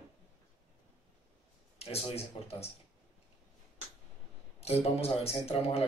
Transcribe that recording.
Eso dice Cortázar. Entonces vamos a ver si entramos a la